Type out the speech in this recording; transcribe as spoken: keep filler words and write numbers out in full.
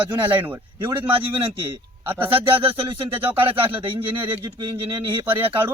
जुन्या लाईनवर. एवढीच माझी विनंती आहे. आता सध्या जर सोल्युशन त्याच्यावर काढायचं असलं तर इंजिनियर, एक्झिक्युटिव्ह इंजिनियरनी हे पर्याय काढून.